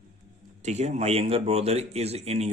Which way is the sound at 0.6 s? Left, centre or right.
Right.